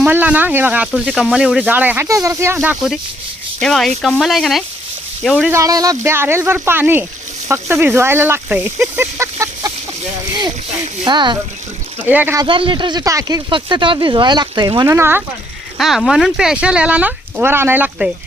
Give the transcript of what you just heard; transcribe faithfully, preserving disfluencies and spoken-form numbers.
कम्मलला ना, हे बघा, अतुलची कम्मल एवढी जाड आहे. हट जरासं, या दाखवू दे. हे बघा, ही कम्मल आहे का नाही, एवढी जाड आहे, याला बॅरेलभर पाणी फक्त भिजवायला लागतंय. हा, एक हजार लिटरची टाकी फक्त त्याला भिजवायला लागतंय. म्हणून हा हा म्हणून स्पेशल याला ना वर आणायला लागतंय.